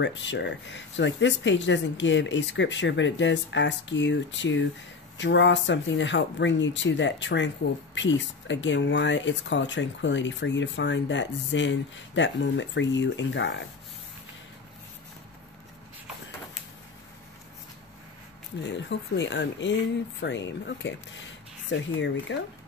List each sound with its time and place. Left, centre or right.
0.0 s speech: left
18.6 s speech: left